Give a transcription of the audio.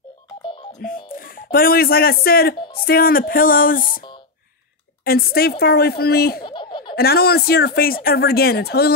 But anyways, like I said, stay on the pillows and stay far away from me. And I don't want to see her face ever again. Until